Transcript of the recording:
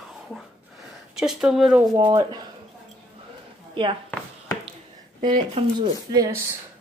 Just a little wallet. Yeah. Then it comes with this.